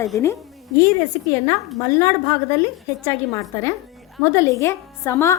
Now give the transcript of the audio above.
ಇದ್ದೀನಿ. ಈ ರೆಸಿಪಿಯನ್ನು ಮಲೆನಾಡು ಭಾಗದಲ್ಲಿ ಹೆಚ್ಚಾಗಿ ಮಾಡ್ತಾರೆ. ಮೊದಲಿಗೆ ಸಮ.